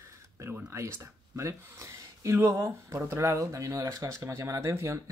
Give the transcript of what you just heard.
Pero bueno, ahí está, ¿vale? Y luego, por otro lado, también una de las cosas que más llama la atención.